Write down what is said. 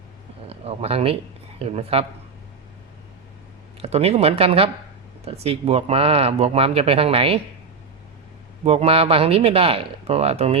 ออกมาทางนี้เห็นไหมครับ ตัวนี้ก็เหมือนกันครับแต่ซีกบวกมาบวกมามันจะไปทางไหน บวกมามาทางนี้ไม่ได้ เพราะว่าตรงนี้